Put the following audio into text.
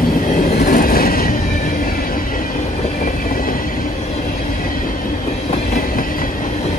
(no speech)